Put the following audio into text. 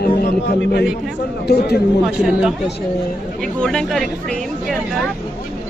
ये देखें माशाअल्लाह, ये गोल्डन कलर के फ्रेम के अंदर।